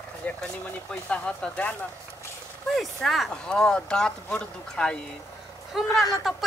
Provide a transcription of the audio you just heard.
कहलियै कनी मनी पैसा ह तऽ दे ना। पैसा? हाँ, दाँत बड़ दुखाई। हमरा लग तऽ।